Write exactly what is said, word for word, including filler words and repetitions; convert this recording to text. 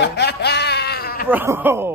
Bro.